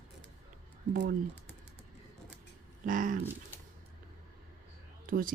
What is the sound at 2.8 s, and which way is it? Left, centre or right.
Speech, right.